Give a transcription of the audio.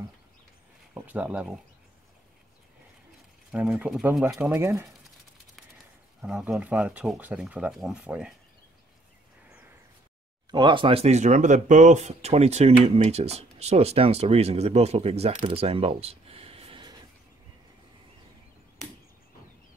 Up to that level. And then we put the bung back on again, and I'll go and find a torque setting for that one for you. Oh, that's nice and easy to remember. They're both 22 newton meters. Sort of stands to reason because they both look exactly the same bolts.